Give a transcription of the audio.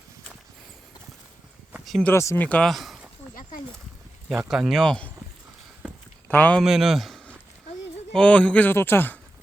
힘들었습니까? 약간요. 약간요. 다음에는 여기 휴게소. 휴게소 도착.